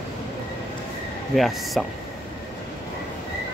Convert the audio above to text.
Viação.